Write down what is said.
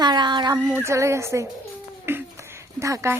সারা আর আম্মু চলে গেছে ঢাকায়।